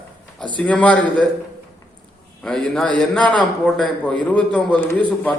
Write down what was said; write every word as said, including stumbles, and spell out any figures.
அசிங்கமாக இருக்குது. என்ன என்ன நான் போட்டேன் இப்போ? இருபத்தொம்பது வியூஸ். பத்து.